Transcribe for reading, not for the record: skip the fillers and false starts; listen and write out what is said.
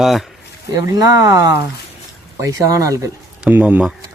எப்படின்னா வயசான ஆட்கள். ஆமாம் ஆமாம்.